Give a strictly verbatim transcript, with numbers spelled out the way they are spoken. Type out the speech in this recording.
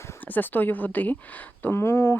застою води, тому.